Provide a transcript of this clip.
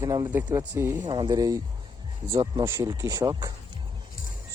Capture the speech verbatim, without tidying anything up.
এখানে আমরা দেখতে পাচ্ছি আমাদের এই যত্নশীল কৃষক।